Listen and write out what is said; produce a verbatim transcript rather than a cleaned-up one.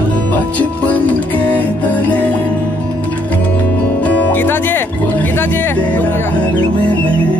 बचपन के तले गीता जी, गीता जी। तेरा घर मिले।